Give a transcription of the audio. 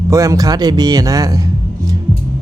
โปรแกรม Class AB นะฮะ